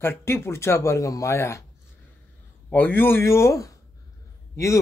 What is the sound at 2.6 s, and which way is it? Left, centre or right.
A man's voice, left.